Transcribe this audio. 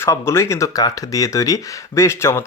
সবগুলোই কিন্তু কাঠ দিয়ে তৈরি, বেশ চমৎকার।